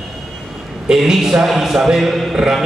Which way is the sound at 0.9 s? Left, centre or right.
Centre.